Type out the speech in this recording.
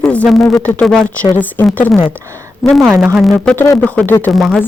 Замовити товар через інтернет. Немає нагальної потреби ходити в магазин.